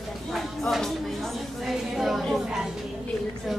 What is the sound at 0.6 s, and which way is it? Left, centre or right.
Music, centre.